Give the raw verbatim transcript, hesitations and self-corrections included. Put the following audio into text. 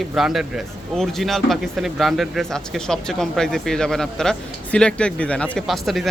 Branded dress, original Pakistani branded dress আজকে সবচেয়ে কম প্রাইসে পেয়ে যাবেন আপনারা। সিলেক্টেড ডিজাইন, আজকে পাঁচটা ডিজাইন।